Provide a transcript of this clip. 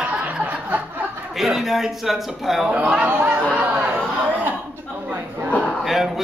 89 cents a pound. Oh my God. And